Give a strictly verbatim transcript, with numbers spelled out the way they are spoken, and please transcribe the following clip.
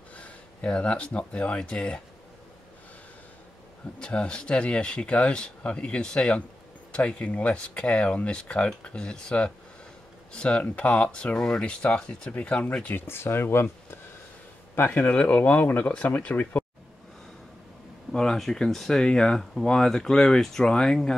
Yeah, that's not the idea. But uh, steady as she goes. You can see I'm taking less care on this coat because it's uh, certain parts are already started to become rigid. So um, back in a little while when I've got something to report. Well, as you can see, uh, while the glue is drying,